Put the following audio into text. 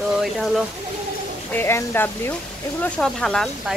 তো এটা হলো ANW, এগুলো সব হালাল।